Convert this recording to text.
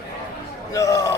No.